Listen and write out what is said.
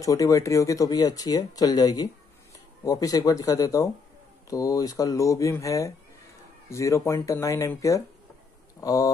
छोटी बैटरी होगी तो भी ये अच्छी है, चल जाएगी। वापस एक बार दिखा देता हूँ। तो इसका लो बीम है 0.9 एम्पियर और।